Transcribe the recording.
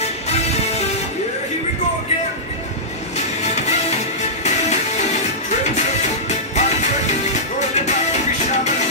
Yeah, here we go again.